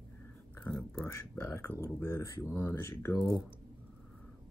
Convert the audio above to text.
Kind of brush it back a little bit if you want as you go.